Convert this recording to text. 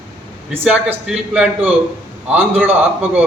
Visakha steel plant ఆంధ్రుల ఆత్మగౌరవం.